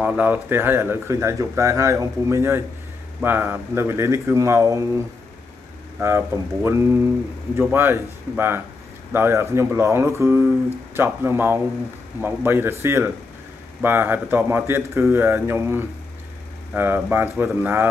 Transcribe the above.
មកដល់ផ្ទះហើយឥឡូវឃើញថាយប់ដែរហើយអង្គពូមីងហើយបាទនៅវេលានេះគឺម៉ោង9យប់ហើយបាទដោយខ្ញុំប្រឡងនោះគឺចប់នៅម៉ោង3រសៀលបាទហើយបន្ទាប់មកទៀតគឺខ្ញុំបានធ្វើដំណើរ។